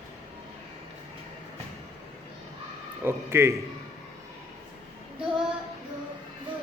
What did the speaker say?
Okay.